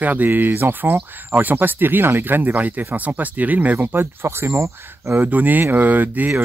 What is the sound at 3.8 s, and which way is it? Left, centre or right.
Speech, right.